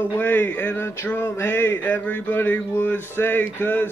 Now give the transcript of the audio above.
Way and a Trump hate, everybody would say, 'cause.